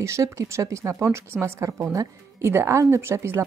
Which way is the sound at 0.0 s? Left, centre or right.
Right.